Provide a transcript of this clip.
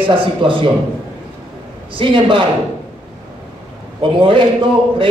Esa situación. Sin embargo, como esto